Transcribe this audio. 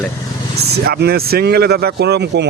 আপনি সিঙ্গেলে দাদা কোনো রকম কম।